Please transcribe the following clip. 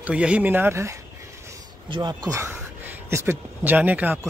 तो यही मीनार है जो आपको इस पे जाने का आपको।